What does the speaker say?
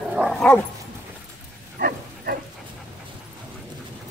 (no speech)